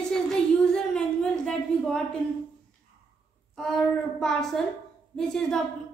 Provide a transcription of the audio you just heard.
This is the user manual that we got in our parcel, which is the